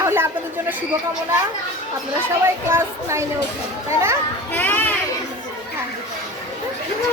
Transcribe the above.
তাহলে আপনাদের জন্য শুভকামনা, আপনারা সবাই ক্লাস 9-এ ওঠেন, তাই না? হ্যাঁ। হ্যাঁ।